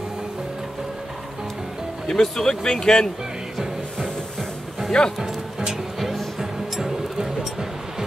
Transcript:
Ihr müsst zurückwinken. Ja.